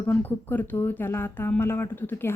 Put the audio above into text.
पण खूप करतो. त्याला आता मला वाटत होतं की.